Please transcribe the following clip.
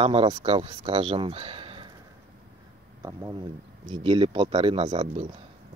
Заморозков, скажем, по-моему, недели полторы назад был.